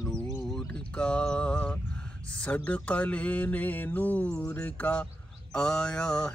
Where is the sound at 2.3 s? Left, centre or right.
Centre.